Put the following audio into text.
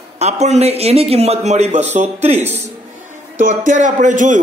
આપણને એની કિંમત મળી 230. તો અત્યારે આપણે જોયું.